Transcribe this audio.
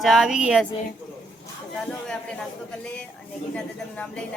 ચા આવી ગયા છે. તો ચાલો હવે આપણે નાસ્તો કરી લઈએ અને ગિરનાર દાદાનું નામ લઈને.